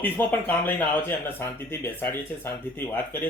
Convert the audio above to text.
ઓફિસમાં પણ કામ લઈને આવે છે, એમને શાંતિથી બેસાડીએ છીએ, શાંતિથી વાત કરીએ.